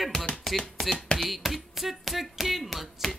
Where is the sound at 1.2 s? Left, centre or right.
Centre.